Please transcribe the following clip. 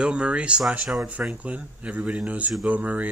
Bill Murray slash Howard Franklin. Everybody knows who Bill Murray